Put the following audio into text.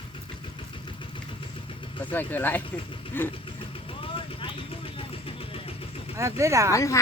ตัวช่วยคืออะไร อันนี้ล่ะ มัน